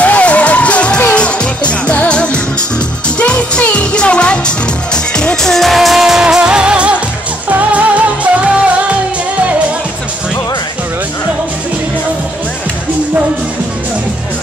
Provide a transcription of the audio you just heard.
Yeah, JC, it's love. JC, you know what? It's love. Oh, yeah. Oh, all right. Oh, really? You know, you know, you know.